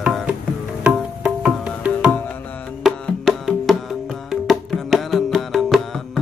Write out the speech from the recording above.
(no speech)